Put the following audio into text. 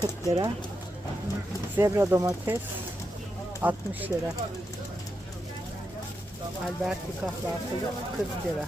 40 lira. Zebra domates 60 lira. Alberti kahvaltılık 40 lira.